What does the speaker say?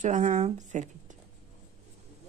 هم سفید.